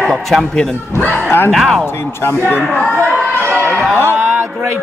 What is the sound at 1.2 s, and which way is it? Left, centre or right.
Speech, left.